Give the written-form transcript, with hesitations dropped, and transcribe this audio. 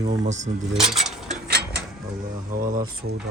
Olmasını dilerim. Vallahi havalar soğudu.